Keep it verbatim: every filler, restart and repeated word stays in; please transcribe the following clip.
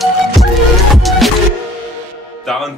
Darin